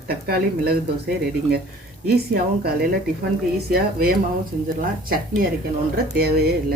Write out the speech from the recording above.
தக்காளி மிளகு தோசை ரெடிங்க. ஈஸியாகவும் காலையில் டிஃபனுக்கு ஈஸியாக வேகமாகவும் செஞ்சிடலாம். சட்னி அரைக்கணுன்ற தேவையே இல்லை.